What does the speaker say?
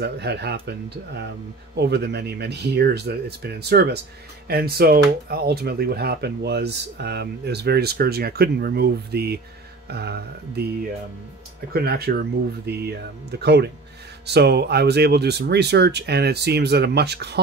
That had happened over the many, many years that it's been in service. And so ultimately what happened was it was very discouraging. I couldn't remove I couldn't actually remove the coating. So I was able to do some research, and it seems that a much